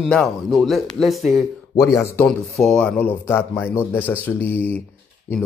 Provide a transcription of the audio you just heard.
Now, you know, let's say what he has done before and all of that might not necessarily,